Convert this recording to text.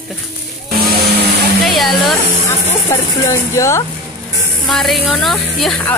Oke ya, Lur, aku baru belanja. Mari ngono ya.